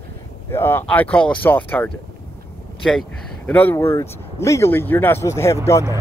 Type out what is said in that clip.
I call a soft target. Okay? In other words, legally, you're not supposed to have a gun there.